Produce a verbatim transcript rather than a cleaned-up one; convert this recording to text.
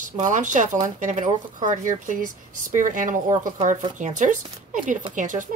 While I'm shuffling, can I have an oracle card here, please? Spirit animal oracle card for Cancers. My beautiful Cancers. My